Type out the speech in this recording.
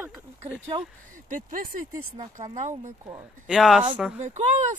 Кричав: "Підписуйтесь на канал Миколи". Ясно. А Микола.